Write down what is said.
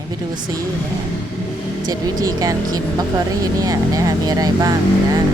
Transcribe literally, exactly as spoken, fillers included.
ไปดูซิเนี่ย เจ็ดวิธีการกินบรอกโคลีเนี่ยนะคะมีอะไรบ้างนะ